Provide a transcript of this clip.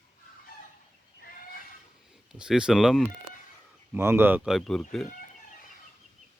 சீசனில் மாங்காய் காய்ப்பு இருக்குது.